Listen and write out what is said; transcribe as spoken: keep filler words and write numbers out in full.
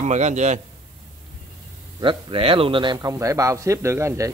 Rồi các anh chị ơi. Rất rẻ luôn nên em không thể bao ship được các anh chị.